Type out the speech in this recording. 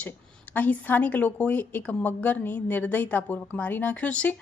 છે. અહીં સ્થાનિક લોકોએ એક મગરને નિર્દયતાપૂર્વક મારી નાખ્યો છે.